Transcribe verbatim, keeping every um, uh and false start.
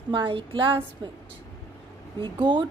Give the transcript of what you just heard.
My classmate. We go.